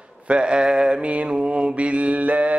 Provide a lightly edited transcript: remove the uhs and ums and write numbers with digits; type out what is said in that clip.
فآمنوا بالله.